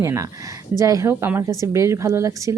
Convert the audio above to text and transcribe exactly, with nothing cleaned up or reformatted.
না। যাই হোক, আমার কাছে বেশ ভালো লাগছিল।